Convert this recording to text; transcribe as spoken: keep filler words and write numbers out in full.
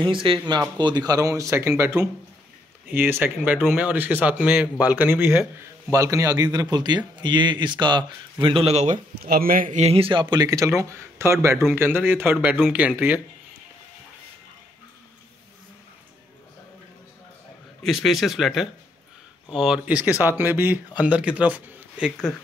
यहीं से मैं आपको दिखा रहा हूँ सेकंड बेडरूम। ये सेकंड बेडरूम है और इसके साथ में बालकनी भी है। बालकनी आगे की तरफ खुलती है। ये इसका विंडो लगा हुआ है। अब मैं यहीं से आपको लेके चल रहा हूँ थर्ड बेडरूम के अंदर। ये थर्ड बेडरूम की एंट्री है। स्पेशियस फ्लैट है और इसके साथ में भी अंदर की तरफ एक।